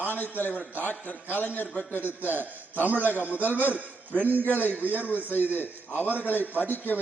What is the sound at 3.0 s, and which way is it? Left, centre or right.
Speech, left.